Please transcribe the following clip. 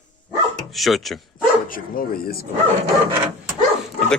Счетчик. Счетчик новий, є комплект. І.